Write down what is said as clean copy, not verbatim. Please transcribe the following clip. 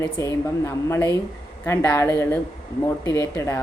ചെയ്യുമ്പം നമ്മളെയും കണ്ട ആളുകൾ മോട്ടിവേറ്റഡ്.